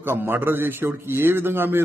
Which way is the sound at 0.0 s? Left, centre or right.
Right.